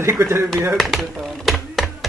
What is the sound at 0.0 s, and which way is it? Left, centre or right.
Speech, right.